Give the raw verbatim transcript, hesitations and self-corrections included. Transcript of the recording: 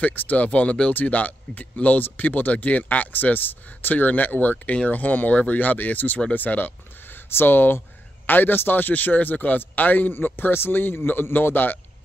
Fixed the vulnerability that allows people to gain access to your network in your home or wherever you have the ASUS router set up. So I just thought I should share this because I personally know that.